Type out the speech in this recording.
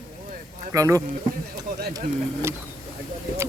ลองดู